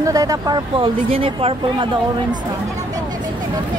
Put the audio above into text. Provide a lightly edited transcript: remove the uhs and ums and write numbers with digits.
Ano dayta purple? Di dyan ay purple nga da orange na.